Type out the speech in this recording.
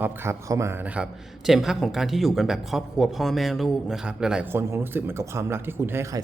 Of Cup เข้ามานะครับจะเห็นภาพของการที่อยู่กันแบบครอบครัวพ่อแม่ลูกนะครับ หลายๆ คนคงรู้สึกเหมือนกับความรักที่คุณให้ใคร